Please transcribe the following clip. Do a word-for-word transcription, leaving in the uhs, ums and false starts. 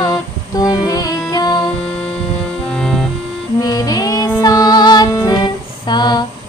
तुम्हें क्या, मेरे साथ सा।